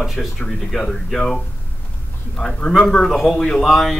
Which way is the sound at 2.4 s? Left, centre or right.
Centre.